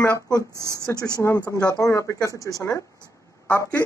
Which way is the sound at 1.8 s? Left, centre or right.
Left.